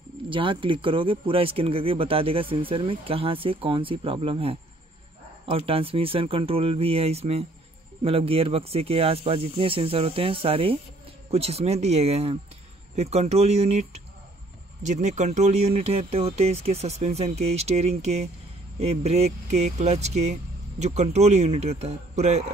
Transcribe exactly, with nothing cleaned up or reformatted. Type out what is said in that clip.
जहाँ क्लिक करोगे पूरा स्कैन करके बता देगा सेंसर में कहाँ से कौन सी प्रॉब्लम है। और ट्रांसमिशन कंट्रोल भी है इसमें, मतलब गियर बक्से के आसपास जितने सेंसर होते हैं सारे कुछ इसमें दिए गए हैं। फिर कंट्रोल यूनिट, जितने कंट्रोल यूनिट होते होते हैं इसके सस्पेंशन के, स्टीयरिंग के, ब्रेक के, क्लच के, जो कंट्रोल यूनिट होता है पूरा।